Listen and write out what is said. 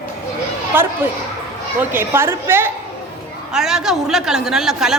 பருப்பு. ஓகே, பருப்பு அழகாக உருளைக்கிழங்கு நல்ல கலர்.